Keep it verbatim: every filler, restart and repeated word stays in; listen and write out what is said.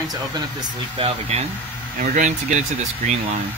Going to open up this leak valve again, and we're going to get it to this green line.